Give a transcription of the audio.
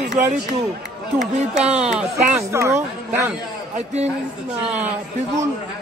He's ready to beat Tank, you know? Tank. I think Pitbull.